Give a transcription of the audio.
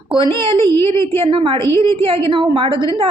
ಕೊನೆಯಲ್ಲಿ ಈ ರೀತಿಯಾಗಿ ನಾವು ಮಾಡೋದ್ರಿಂದ.